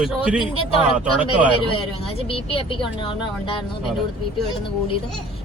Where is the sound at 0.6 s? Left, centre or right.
Centre.